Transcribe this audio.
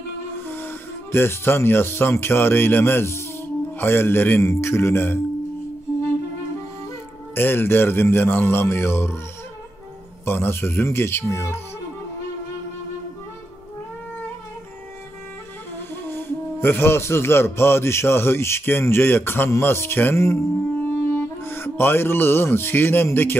Destan yazsam kâr eylemez hayallerin külüne. El derdimden anlamıyor, bana sözüm geçmiyor. Vefasızlar padişahı işkenceye kanmazken, ayrılığın sinemdeki